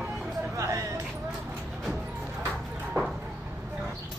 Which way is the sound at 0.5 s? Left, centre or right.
Right.